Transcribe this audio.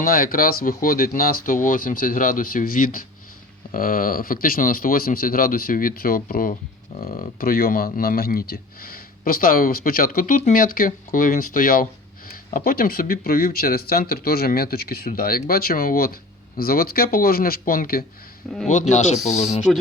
Вона якраз виходить на 180 градусів фактично на 180 градусів від цього пройома на магніті. Проставив спочатку тут метки, коли він стояв, а потім собі провів через центр теж меточки сюди. Як бачимо, от заводське положення шпонки, от наше положення.